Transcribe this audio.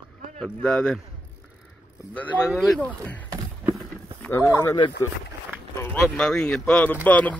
Guardate. Guardate Manoletto. Guardate Manoletto. Mamma mia, buono, buono.